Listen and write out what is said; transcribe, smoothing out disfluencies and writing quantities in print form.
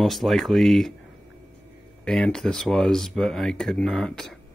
Most likely ant this was, but I could not.